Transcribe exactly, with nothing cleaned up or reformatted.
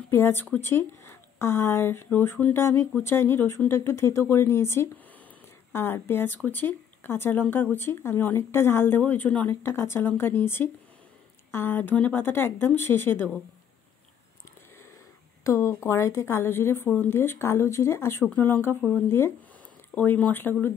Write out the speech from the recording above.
পেঁয়াজ কুচি আর রসুনটা আমি কুচাইনি, রসুনটা একটু থেতো করে নিয়েছি। আর পেঁয়াজ কুচি, কাঁচা লঙ্কা কুচি, আমি অনেকটা ঝাল দেবো ওই জন্য অনেকটা কাঁচা লঙ্কা নিয়েছি। আর ধনে পাতাটা একদম শেষে দেবো। তো কড়াইতে কালো জিরে ফোড়ন দিয়ে, কালো জিরে আর শুকনো লঙ্কা ফোড়ন দিয়ে ওই মশলাগুলো।